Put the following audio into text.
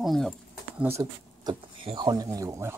ห้องนี้แบบรู้สึกตึกนี้คนยังอยู่ไหม